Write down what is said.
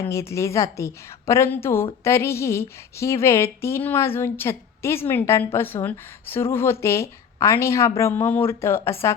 सांगितली जाते. परंतु तरीही ही वेळ 3 वाजून 36 मिनिटांपासून सुरू होते आणि हा ब्रह्ममुहूर्त असा.